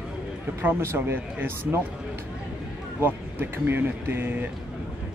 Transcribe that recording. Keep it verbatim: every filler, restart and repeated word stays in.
The promise of it is not what the community.